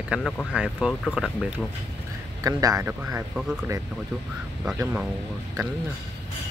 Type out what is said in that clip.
Cánh nó có hai phớt rất là đặc biệt luôn. Cánh đài nó có hai phớt rất là đẹp nha cô chú. Và cái màu cánh.